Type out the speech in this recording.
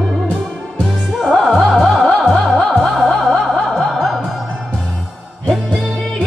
흔들리.